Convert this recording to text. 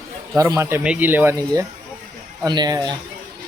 ઘર માટે મેગી લેવાની છે અને.